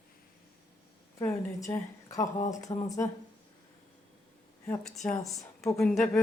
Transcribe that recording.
Böylece kahvaltımızı yapacağız. Bugün de böyle.